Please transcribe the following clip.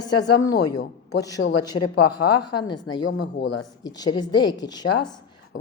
За мною, почула черепаха Аха незнайомий голос, і через деякий час.